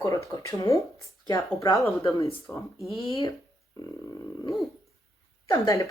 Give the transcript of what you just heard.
Коротко, чому я обрала видавництво? І ну, там далі.